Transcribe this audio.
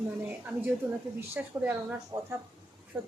মানে আমি যেহেতু ওনাকে বিশ্বাস করি আর ওনার কথা।